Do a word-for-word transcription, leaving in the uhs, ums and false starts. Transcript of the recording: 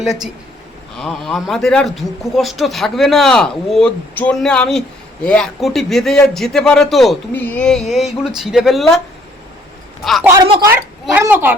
ফেলেছি। আ- আমাদের আর দুঃখ কষ্ট থাকবে না। ওর জন্যে আমি এক কোটি বেঁধে যা- যেতে পারে তো তুমি এই এইগুলো ছিঁড়ে ফেললা। কর্ম কর, কর্ম কর।